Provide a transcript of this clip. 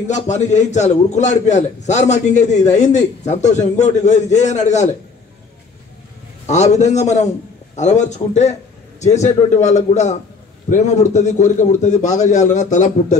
ఇంకా పని చేయించాలి, ఉరుకులాడిపోయాలి. సార్ మాకు ఇంకా ఇది అయింది సంతోషం, ఇంకోటి ఇది చేయని అడగాలి. ఆ విధంగా మనం అలవర్చుకుంటే చేసేటువంటి వాళ్ళకు కూడా ప్రేమ పుడుతుంది, కోరిక పుడుతుంది, బాగా చేయాలన్న తలం పుడుతుంది.